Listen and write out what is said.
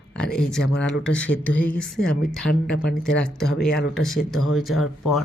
আর এই যে আমার আলুটা সেদ্ধ হয়ে গেছে, আমি ঠান্ডা পানিতে রাখতে হবে। এই আলুটা সেদ্ধ হয়ে যাওয়ার পর।